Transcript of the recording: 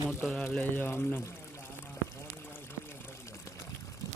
Motor હાલે છે અમને.